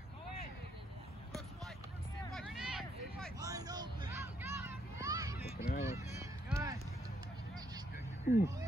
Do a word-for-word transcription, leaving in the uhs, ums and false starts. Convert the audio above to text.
Looking Alex. Ooh.